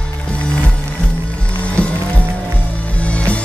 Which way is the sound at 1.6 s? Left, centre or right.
Left.